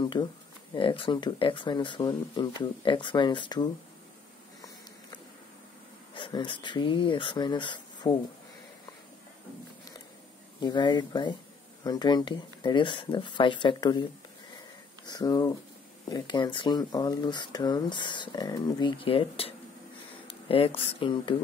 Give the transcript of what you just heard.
Into x into x minus 1 into x minus 2 x minus 3 x minus 4 divided by 120, that is the 5 factorial. So we are cancelling all those terms and we get x into